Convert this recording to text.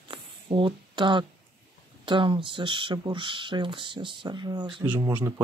Вот так там зашебуршился сразу. Же можно.